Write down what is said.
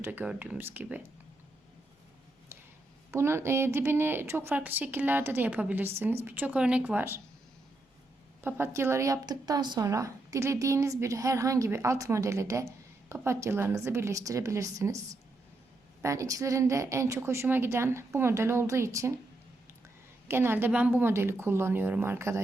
Burada gördüğümüz gibi. Bunun dibini çok farklı şekillerde de yapabilirsiniz. Birçok örnek var. Papatyaları yaptıktan sonra dilediğiniz bir herhangi bir alt modele de papatyalarınızı birleştirebilirsiniz. Ben içlerinde en çok hoşuma giden bu model olduğu için genelde ben bu modeli kullanıyorum arkadaşlar.